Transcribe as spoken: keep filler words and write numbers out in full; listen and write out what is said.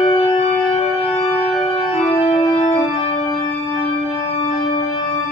(no speech)